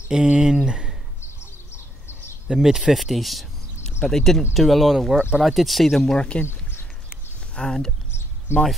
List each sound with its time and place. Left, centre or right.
0.1 s speech: centre
1.2 s bird: left
2.4 s speech: centre
6.1 s speech: left
6.4 s a sound: left
7.5 s speech: centre
8.5 s speech: left